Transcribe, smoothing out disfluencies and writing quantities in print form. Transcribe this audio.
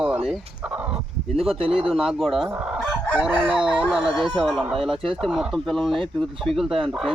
ఎందుకో తెలియదు నాకు కూడా. పూర్వంలో వాళ్ళు అలా చేసేవాళ్ళంట. ఇలా చేస్తే మొత్తం పిల్లల్ని పిగులుతాయంట.